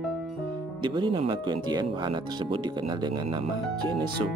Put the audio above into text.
Diberi nama Quantian, wahana tersebut dikenal dengan nama Shenzhou.